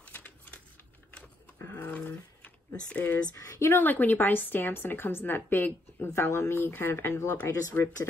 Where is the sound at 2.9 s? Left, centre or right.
Centre.